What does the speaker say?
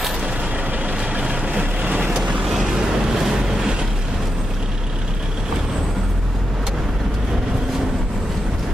(no speech)